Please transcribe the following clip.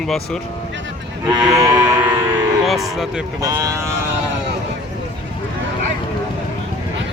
বাছুর, একটু ক্রস জাতীয় একটু বাছুর।